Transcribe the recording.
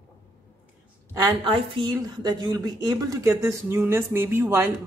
And I feel that you will be able to get this newness maybe while